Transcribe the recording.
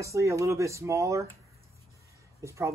Honestly, a little bit smaller is probably.